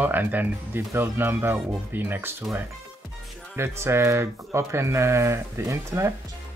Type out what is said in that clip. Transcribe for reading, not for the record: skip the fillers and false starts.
and then the build number will be next to it. Let's open the internet.